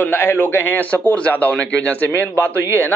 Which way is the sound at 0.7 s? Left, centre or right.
Centre.